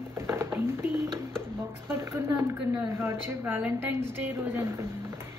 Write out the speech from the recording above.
ఏంటి బాక్స్ పట్టుకున్నా అనుకున్నారు, heart shape Valentine's day రోజు అనుకున్నాను.